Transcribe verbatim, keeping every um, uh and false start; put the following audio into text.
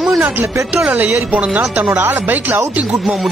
தமிழ்நாட்டுல பெட்ரோல் விலை ஏறி போனதுனால தன்னோட ஆளை பைக்ல அவுட்டிங் கூட்டமா.